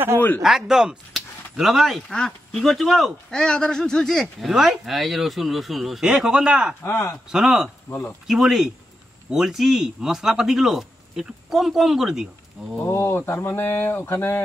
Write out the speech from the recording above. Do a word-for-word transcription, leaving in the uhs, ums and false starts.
ফুল একদম। দুলা ভাই, হ্যাঁ। কি করছো গো? এই আদা রসুন ছুলছি। ভাই, হ্যাঁ, এই যে রসুন রসুন রসুন। এ খোকন দা, হ্যাঁ শোনো, বলো। কি বলি, বলছি মশলাপাতি গুলো একটু কম কম করে দিও। ও, তার মানে ওখানে।